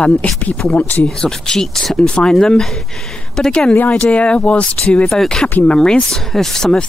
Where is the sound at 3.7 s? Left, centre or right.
Left.